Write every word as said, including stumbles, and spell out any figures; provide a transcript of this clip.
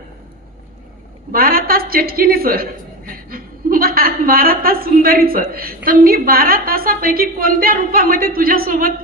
बारा तास चटकिनीचं, बारा तास सुंदरीचं. तर मी बारा तासापैकी कोणत्या रूपामध्ये तुझ्यासोबत?